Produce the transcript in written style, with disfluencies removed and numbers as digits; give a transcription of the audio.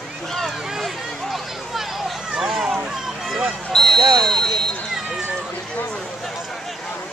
Go.